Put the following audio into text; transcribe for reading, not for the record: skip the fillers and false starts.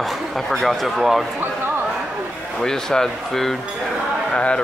I forgot to vlog. We just had food. I had a